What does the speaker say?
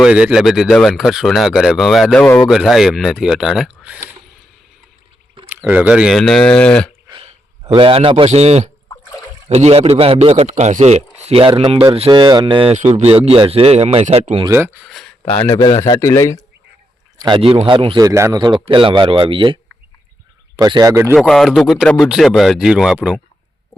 હોય કે એટલે બધી દવાનો ખર્ચો ના કરે, પણ હવે આ દવા વગર થાય એમ નથી અટાણે, એટલે કરીએ. એને હવે આના પછી હજી આપણી પાસે બે કટકા છે, 4 નંબર છે અને સુરભી 11 છે, એમાંય છાંટવું છે. તો આને પહેલાં છાંટી લઈ. આ જીરું સારું છે એટલે આનો થોડોક પહેલાં વારો આવી જાય. પછી આગળ જો અડધું કૂતરા બૂટ છે જીરું આપણું.